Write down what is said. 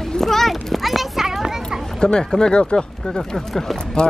Run! On this side, on this side. Come here, come here, girl, girl, girl, girl, girl, girl. All